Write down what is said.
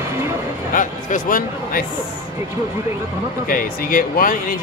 Ah, this first one, nice. Okay, so you get one energy.